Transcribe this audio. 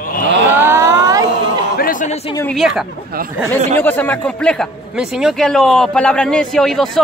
Ay. Pero eso no enseñó mi vieja. Me enseñó cosas más complejas. Me enseñó que a las palabras necias, oídos.